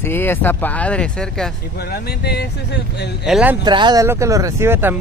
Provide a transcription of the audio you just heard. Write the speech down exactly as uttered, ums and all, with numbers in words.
Sí, está padre, cerca. Y pues realmente ese es el, el, Es la entrada, es lo que lo recibe también.